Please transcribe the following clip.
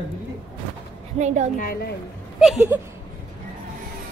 नहीं, डॉगी।